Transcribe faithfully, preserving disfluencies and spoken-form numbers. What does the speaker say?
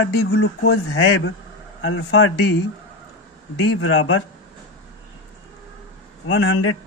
D glucose have alpha D D बराबर one hundred.